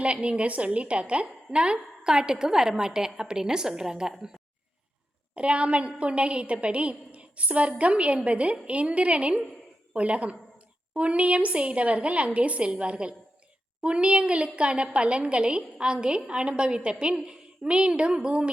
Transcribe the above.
நீங்கள் சொல்லிட்டாக்க நான் காட்டுக்கு வரமாட்டேன் அப்படின்னு சொல்கிறாங்க. ராமன் புன்னகைத்தபடி, ஸ்வர்க்கம் என்பது இந்திரனின் உலகம். புண்ணியம் செய்தவர்கள் அங்கே செல்வார்கள். புண்ணியங்களுக்கான பலன்களை அங்கே அனுபவித்த பின் மீண்டும் பூமி.